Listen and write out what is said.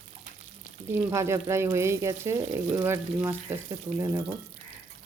ডিম ভাজা প্রায় হয়েই গেছে, এবার ডিম আস্তে আস্তে তুলে নেব।